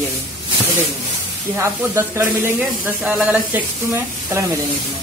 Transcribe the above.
ये देखिए, ये आपको 10 कलर मिलेंगे, 10 अलग अलग चेक्स में कलर मिलेंगे इसमें।